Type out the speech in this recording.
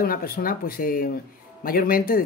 De una persona, pues mayormente de